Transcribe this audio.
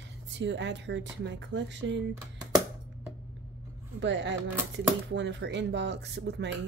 To add her to my collection, but I wanted to leave one of her inbox with my